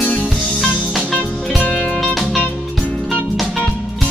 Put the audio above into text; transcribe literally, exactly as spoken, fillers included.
(no speech)